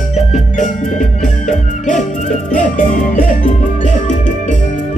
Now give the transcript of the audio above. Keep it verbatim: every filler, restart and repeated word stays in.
เฮ้เฮ้เฮ้เฮ้